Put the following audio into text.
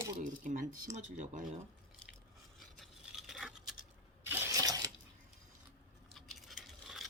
이렇게 심어주려고 해요.